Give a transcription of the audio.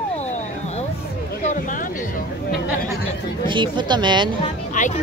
Go to mommy. Can you put them in? I can.